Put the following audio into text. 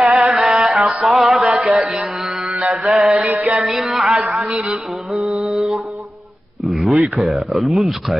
ما أصابك إن ذلك من عزم الأمور. زوی که لمونځ.